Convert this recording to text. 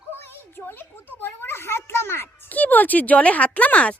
এই জলে কত বড় বড় হাতলা মাছ। কি বলছিস, জলে হাতলা মাছ?